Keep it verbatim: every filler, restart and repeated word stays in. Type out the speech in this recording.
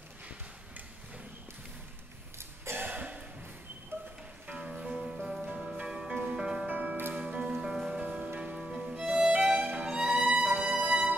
(no speech)